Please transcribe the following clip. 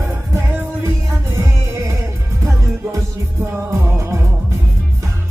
내 우리 안에 가두고 싶어.